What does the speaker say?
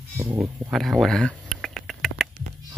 Ôi, quá đã quá đã.